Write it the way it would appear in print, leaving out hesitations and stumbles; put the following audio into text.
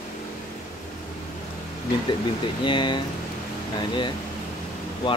Bintik-bintiknya. Nah, ini ya.